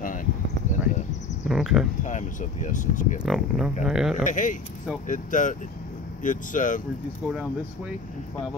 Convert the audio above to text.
Time. And, Okay. Time is of the essence. No, not yet. Hey, So it's we just go down this way and follow.